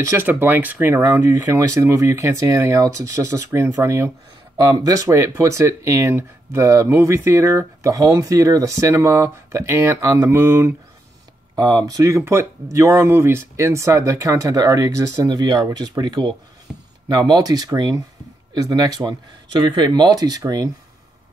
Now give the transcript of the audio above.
It's just a blank screen around you. You can only see the movie. You can't see anything else. It's just a screen in front of you. This way it puts it in the movie theater, the home theater, the cinema, the ant on the moon. So you can put your own movies inside the content that already exists in the VR, which is pretty cool. Now, multi-screen is the next one. So if you create multi-screen,